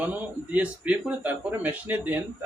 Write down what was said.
দিয়ে স্প্রে করে তারপরে মেশিনে দেন।